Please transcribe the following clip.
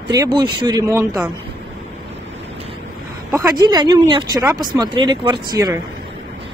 Требующую ремонта. Походили они у меня вчера, посмотрели квартиры.